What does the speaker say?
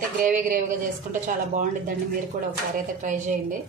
Gravy గ్రేవీగా చేసుకుంటే చాలా బాగుండిద్దండి. మీరు కూడా ఒకసారి అయితే ట్రై చేయండి.